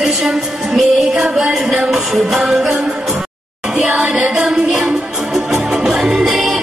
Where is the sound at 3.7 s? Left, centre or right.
Right.